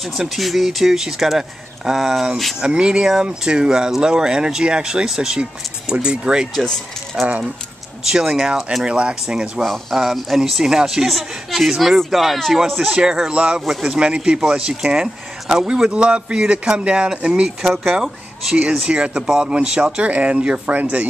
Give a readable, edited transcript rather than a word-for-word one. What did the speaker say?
Some TV too. She's got a medium to lower energy actually, so she would be great just chilling out and relaxing as well. And you see now she's moved on. She wants to share her love with as many people as she can. We would love for you to come down and meet Coco. She is here at the Baldwin Shelter, and your friends at